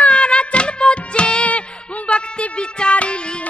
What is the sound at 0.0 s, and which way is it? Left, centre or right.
Music, left.